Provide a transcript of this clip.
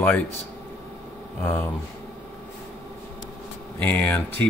Lights and T.